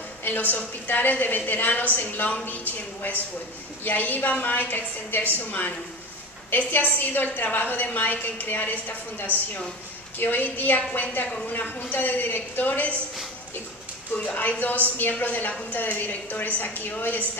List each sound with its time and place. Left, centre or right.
0.2 s a woman's voice: left
3.8 s a woman's voice: left
6.7 s a woman's voice: left
14.1 s a woman's voice: left